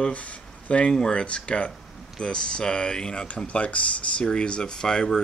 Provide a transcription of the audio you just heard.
of thing where it's got this, you know, complex series of fibers.